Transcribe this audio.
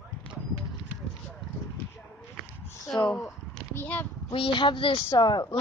So we have this.